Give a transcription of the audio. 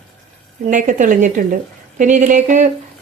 എണ്ണയൊക്കെ തെളിഞ്ഞിട്ടുണ്ട്. പിന്നെ ഇതിലേക്ക്